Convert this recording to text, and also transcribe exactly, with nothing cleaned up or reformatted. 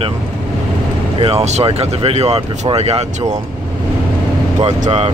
Him, you know, so I cut the video out before I got to him. But uh,